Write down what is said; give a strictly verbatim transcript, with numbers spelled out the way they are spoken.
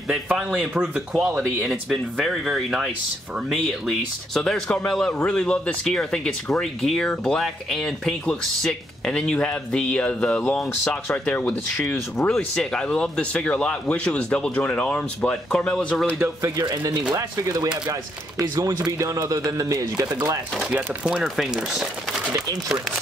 They finally improved the quality, and it's been very, very nice for me at least. So there's Carmella. Really love this gear. I think it's great gear. Black and pink looks sick. And then you have the, uh, the long socks right there with the shoes. Really sick. I love this figure a lot. Wish it was double jointed arms, but Carmella's a really dope figure. And then the last figure that we have, guys, is going to be none other than The Miz. You got the glasses. You got the pointer fingers, the entrance.